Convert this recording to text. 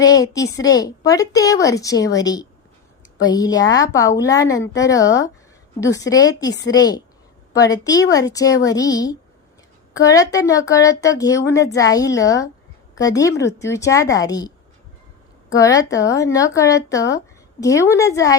तिसरे पडते वरचेवरी. पहिल्या पाऊलानंतर दुसरे तिसरे पडती वरचेवरी. कळत नकळत घेऊन जाईल कधी मृत्यूच्या दारी. कळत नकळत घेऊन जाईल.